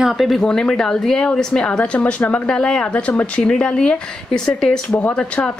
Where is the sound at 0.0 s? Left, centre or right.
Centre.